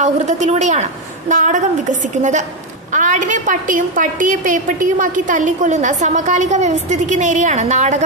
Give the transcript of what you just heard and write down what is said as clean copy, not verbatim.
സൗഹൃദത്തിലൂടെയാണ് നാടകം വികസിക്കുന്നത്. ആടിനെ പട്ടിയും പട്ടിയെ പേപ്പട്ടിയുമാക്കി തല്ലിക്കൊല്ലുന്ന സമകാലിക വ്യവസ്ഥിതിക്ക് നേരെയാണ് നാടകം.